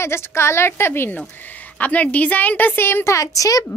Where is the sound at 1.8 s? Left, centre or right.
Left.